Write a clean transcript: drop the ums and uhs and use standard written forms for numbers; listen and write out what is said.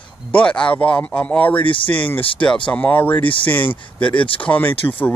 But I'm already seeing the steps. I'm already seeing that it's coming to fruition.